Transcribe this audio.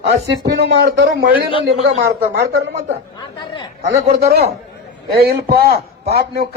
ಆ ಸಿಪ್ಪಿನೂ ಮಾರ್ತಾರೋ, ಮಳ್ಳಿನೂ ನಿಮ್ಗ ಮಾರ್ತಾರ. ಮಾರ್ತಾರಲ್ಲ ಮತ್ತ ಹಂಗ ಕೊಡ್ತಾರೋ? ಏ ಇಲ್ಪ ಪಾಪ ನೀವು.